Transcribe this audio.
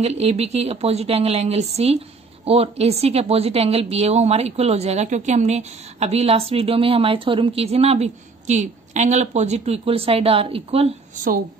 Angle AB की opposite angle angle C और AC के opposite angle B है, वो हमारा इक्वल हो जाएगा, क्योंकि हमने अभी लास्ट वीडियो में हमारी थ्योरम की थी ना अभी कि angle opposite to equal side are equal. So.